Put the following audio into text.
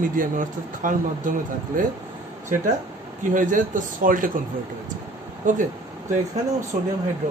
মিডিয়ামে অর্থাৎ ক্ষার মাধ্যমে থাকলে সেটা কি হয়ে যায়? তো সল্টে কনভার্ট হয়ে যায়। ওকে, তো এখানেও সোডিয়াম।